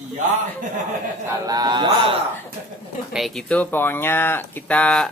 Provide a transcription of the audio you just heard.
Iya. Salah. Kayak gitu pokoknya kita.